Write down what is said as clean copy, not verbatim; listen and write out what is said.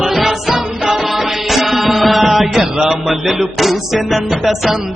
ఎర్ర మల్లెలు పూసెనంట.